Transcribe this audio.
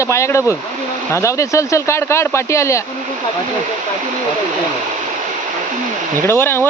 पायाकडे बघ. हा, जाऊ दे, चल चल, काढ काढ, पाठी आल्या. इकडे वर आण, वर.